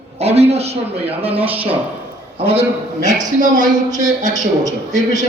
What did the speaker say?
অবিনশ্বর নই, আমরা নশ্বর। আমাদের ম্যাক্সিমাম আয়ু হচ্ছে 100 বছর, এর বেশি।